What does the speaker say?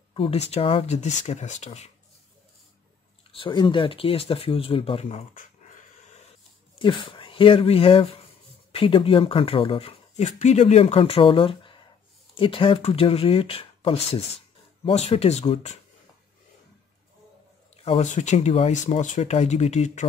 to discharge this capacitor. So in that case the fuse will burn out. If here we have PWM controller, if PWM controller, it have to generate pulses. MOSFET is good. Our switching device MOSFET IGBT.